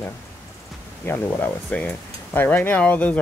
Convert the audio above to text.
No. Y'all knew what I was saying. Like right now, all those are.